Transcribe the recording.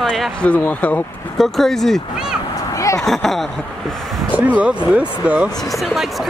Oh yeah. She doesn't want help. Go crazy. Yeah. She loves this though. She still likes